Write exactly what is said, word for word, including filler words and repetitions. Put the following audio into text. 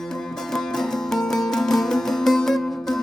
(no speech)